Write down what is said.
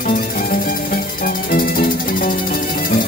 (no speech)